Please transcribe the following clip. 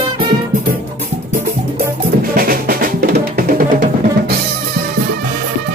(no speech)